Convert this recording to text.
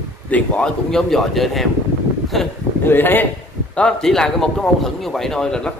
Điền Võ cũng giống dò chơi theo. Quý vị thấy đó, chỉ là một cái mâu thuẫn như vậy thôi là rất.